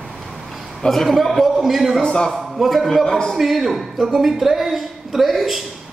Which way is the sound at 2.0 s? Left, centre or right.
Centre.